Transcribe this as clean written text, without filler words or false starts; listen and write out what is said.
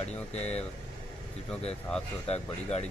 गाड़ियों के सीटों के हिसाब से होता है, बड़ी गाड़ी।